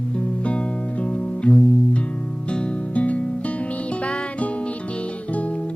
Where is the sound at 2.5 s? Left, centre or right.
Left.